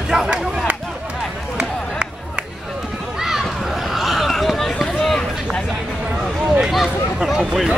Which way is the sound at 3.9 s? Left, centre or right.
Centre.